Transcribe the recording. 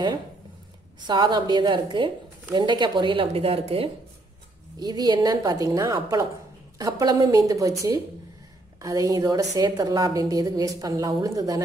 சாதம் அப்படியே தான் இருக்குது, வெண்டைக்காய் பொரியல் அப்படி தான் இருக்குது. இது என்னன்னு பார்த்தீங்கன்னா அப்பளம். அப்பளமும் மீந்து போச்சு. அதையும் இதோட சேர்த்துடலாம் அப்படின்ட்டு, எதுக்கு வேஸ்ட் பண்ணலாம், உளுந்து தானே.